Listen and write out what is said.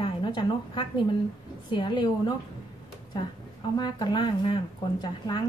ได้เนาะจ้ะเนาะ ผักนี่มันเสียเร็วเนาะจ้ะ เอามาก็ล้างน้ำก่อนจ้ะ ล้าง